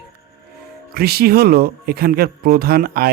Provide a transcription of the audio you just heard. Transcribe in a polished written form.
কৃষি হলো এখানকার প্রধান আয়।